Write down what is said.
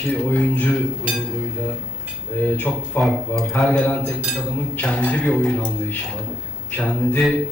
Oyuncu grubuyla çok fark var. Her gelen teknik adamın kendi bir oyun anlayışı var. Kendi